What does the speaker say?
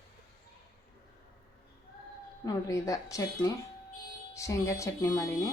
ನೋಡಿರಿ, ಇದು ಚಟ್ನಿ, ಶೇಂಗಾ ಚಟ್ನಿ ಮಾಡೀನಿ.